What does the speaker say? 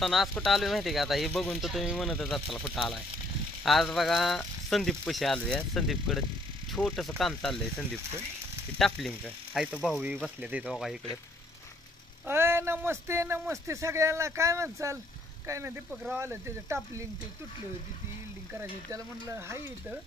आज कुठं आलोय माहिती आहे का? आता हे बघून तर तुम्ही म्हणतच असाल कुठं आलाय. आज बघा संदीप पशी आलोय. संदीपकडे छोटंसं काम चाललंय संदीपचं, ते टापलिंगचं. हाय तर भाऊ बी बसले तिथं बघा इकडे. अय नमस्ते नमस्ते सगळ्यांना. काय म्हणचाल? काय नाही, दीपकराव आलं, त्याचं टापलिंग ते तुटली होती, ती इल्डिंग करायची होती. त्याला म्हणलं हाय इथं.